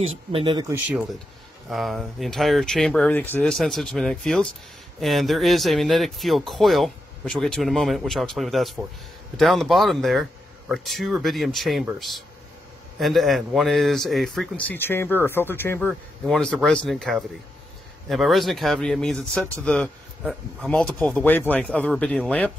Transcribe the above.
Is magnetically shielded. The entire chamber, everything, because it is sensitive to magnetic fields. And there is a magnetic field coil, which we'll get to in a moment, which I'll explain what that's for. But down the bottom there are two rubidium chambers, end to end. One is a frequency chamber or filter chamber, and one is the resonant cavity. And by resonant cavity, it means it's set to the a multiple of the wavelength of the rubidium lamp.